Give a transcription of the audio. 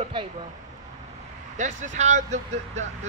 To pay, bro. That's just how the